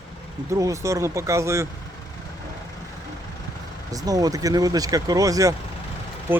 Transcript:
Другу сторону показую. Знову таки невеличка корозія. По